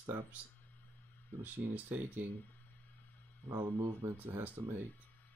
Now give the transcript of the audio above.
Steps the machine is taking and all the movements it has to make.